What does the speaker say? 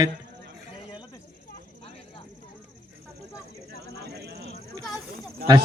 आहेत.